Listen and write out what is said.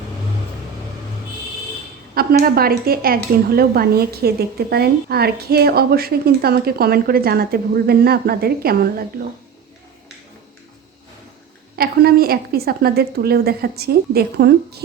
আপনারা বাড়িতে একদিন হলেও বানিয়ে খেয়ে দেখতে পারেন। আর খেয়ে অবশ্যই কিন্তু আমাকে কমেন্ট করে জানাতে ভুলবেন না আপনাদের কেমন লাগলো। এখন আমি এক পিস আপনাদের তুলেও দেখাচ্ছি, দেখুন।